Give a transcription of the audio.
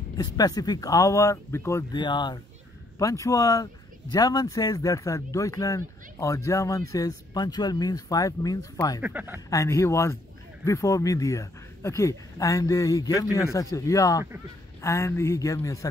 Specific hour because they are punctual. German says that's a Deutschland, or German says punctual means 5 means 5, and he was before me there. Okay, and he gave me such a yeah, and he gave me such.